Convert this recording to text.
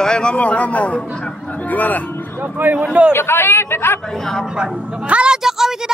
Ayo ngomong. Gimana? Jokowi mundur. Jokowi back up. Kalau Jokowi tidak